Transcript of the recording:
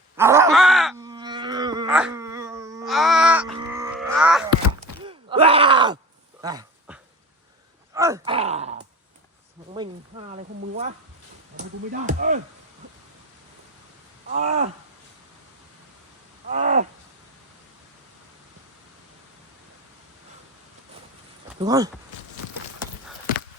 แม่งห่าอะไรของมึงวะ ทำกูไม่ได้ ทุกคน